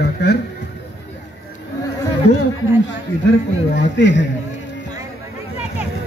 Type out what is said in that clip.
जाकर दो पुरुष इधर को आते हैं।